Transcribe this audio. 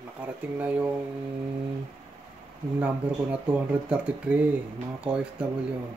Nakarating na yung number ko na 233, mga ka-OFW.